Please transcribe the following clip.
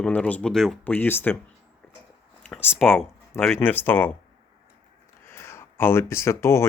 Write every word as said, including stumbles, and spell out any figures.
Мене розбудив поїсти, спав, навіть не вставав. Але після того,